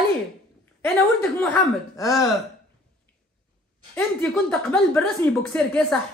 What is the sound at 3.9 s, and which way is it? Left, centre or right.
Speech, centre.